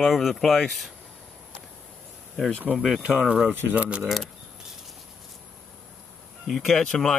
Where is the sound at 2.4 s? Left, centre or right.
Centre.